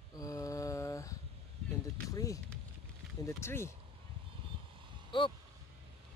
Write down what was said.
In the tree. In the tree. Up.